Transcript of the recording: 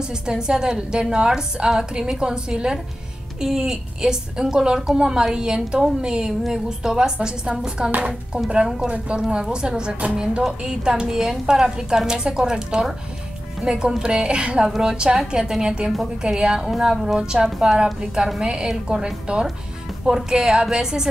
Consistencia de NARS Creamy Concealer y es un color como amarillento, me gustó bastante. Si están buscando comprar un corrector nuevo, se los recomiendo. Y también para aplicarme ese corrector me compré la brocha, que ya tenía tiempo que quería una brocha para aplicarme el corrector, porque a veces